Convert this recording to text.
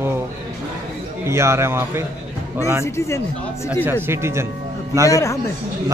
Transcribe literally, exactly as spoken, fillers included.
वो P R है वहाँ पे और सिटीजन है। अच्छा, सिटीजन। नागरिक। हम है।